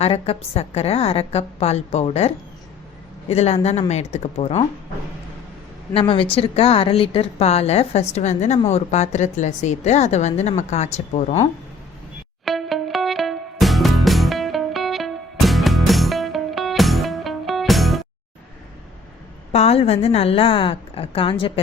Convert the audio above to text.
அரை கப் சர்க்கரை, அரை கப் பால் பவுடர், இதெல்லாம் தான் நம்ம எடுத்துக்க போகிறோம். நம்ம வச்சுருக்க அரை லிட்டர் பாலை ஃபஸ்ட்டு வந்து நம்ம ஒரு பாத்திரத்தில் சேர்த்து அதை வந்து நம்ம காய்ச்ச போகிறோம். பால் வந்து நல்லா காஞ்ச